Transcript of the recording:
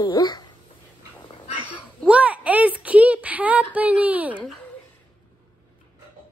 What is keep happening?